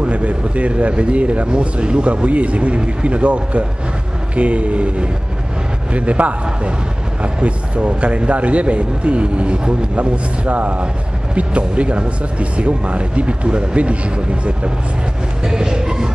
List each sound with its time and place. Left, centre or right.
0.0 s a man's voice: right
15.4 s music: centre